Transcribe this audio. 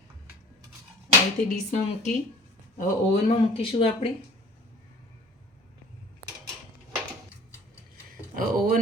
આ રીતે ડીશમાં મૂકી હવે ઓવનમાં મૂકીશું આપણે. હવે ઓવન.